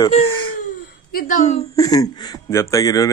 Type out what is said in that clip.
कितना जब तक इन्होंने।